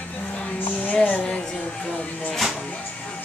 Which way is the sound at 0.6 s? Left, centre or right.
Left.